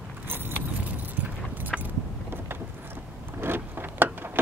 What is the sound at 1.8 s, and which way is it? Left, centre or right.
Vehicle, right.